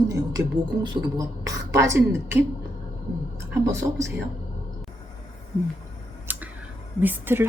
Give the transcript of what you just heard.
이렇게 모공 속에 뭐가 팍 빠진 느낌? 한번 써보세요. 미스트를.